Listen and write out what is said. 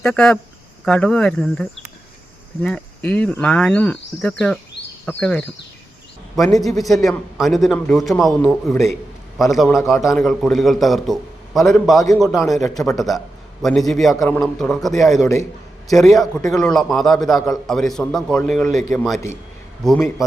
ഇതൊക്കെ കടുവ വരുന്നുണ്ട്. പിന്നെ ഈ മാനും ഇതൊക്കെ വരും. വന്യജീവി ശല്യം അനുദിനം രൂക്ഷമാവുന്നു ഇവിടെ. പലതവണ കാട്ടാനകൾ കുടിലുകൾ തകർത്തു. പലരും ഭാഗ്യം കൊണ്ടാണ് രക്ഷപ്പെട്ടത്. വന്യജീവി ആക്രമണം തുടർക്കഥയായതോടെ ചെറിയ കുട്ടികളുള്ള മാതാപിതാക്കൾ അവരെ സ്വന്തം കോളനികളിലേക്ക് മാറ്റി. ഭൂമി.